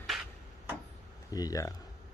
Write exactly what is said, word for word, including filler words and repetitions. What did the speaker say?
ที่จะ